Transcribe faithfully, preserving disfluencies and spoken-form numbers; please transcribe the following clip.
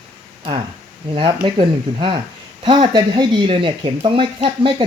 อ่า นี่นะครับ ไม่เกิน หนึ่งจุดห้า ถ้าจะให้ดีเลยเนี่ย เข็มต้องไม่แทบไม่กระ